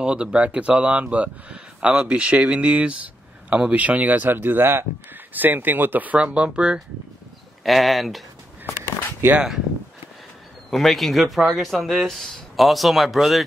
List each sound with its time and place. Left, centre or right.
0.0 s a man's voice: centre
6.2 s speech: centre
7.6 s speech: centre
10.7 s speech: centre